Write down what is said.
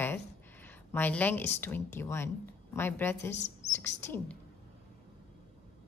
My length is 21. My breadth is 16.